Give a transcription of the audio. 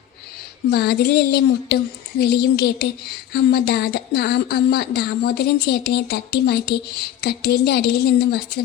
വാതിലിലല്ലേ മുട്ടും വിളിയും കേട്ട് അമ്മ ദാമോദരൻ ചേട്ടനെ തട്ടി മാറ്റി കട്ടിലിന്റെ അടിയിൽ നിന്നും വസ്ത്രം.